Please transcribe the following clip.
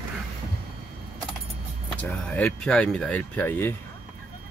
자, LPI입니다. LPI.